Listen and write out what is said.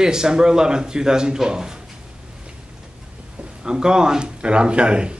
December 11th, 2012. I'm Colin. And I'm Kenny.